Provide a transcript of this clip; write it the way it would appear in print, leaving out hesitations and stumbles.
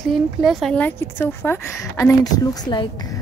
Clean place. I like it so far. And then it looks like.